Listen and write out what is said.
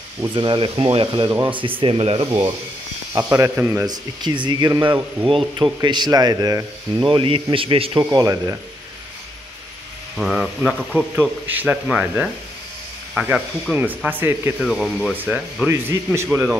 O'zini hali himoya qiladigan sistemalari bor. Apparatimiz 220 volt tokka ishlaydi, 0,75 tok oladi. Unaqa ko'p tok ishlatmaydi. Agar tokingiz pasayib ketadigan bo'lsa, 170 bo'ladigan.